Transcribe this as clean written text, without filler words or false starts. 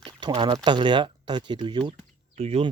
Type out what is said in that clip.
Thooj av no tawg li, tawg ces tus yub.